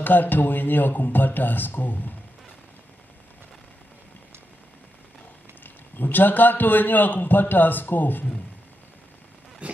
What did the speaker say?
Mchakato wenyewe wa kumpata askofu, mchakato wenyewe wa kumpata askofu.